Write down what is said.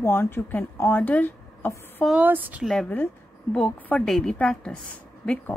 Want, you can order a first level book for daily practice.